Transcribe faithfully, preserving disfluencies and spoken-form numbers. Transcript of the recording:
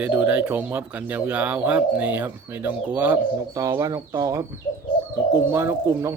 ได้ดูได้ชมครับกันยาวๆครับนี่ครับไม่ต้องกลัวครับนกต่อว่านกต่อครับ นกกลุ่มว่านกกลุ่มนก